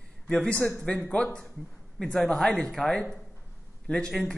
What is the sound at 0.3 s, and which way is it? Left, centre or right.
A man's voice, centre.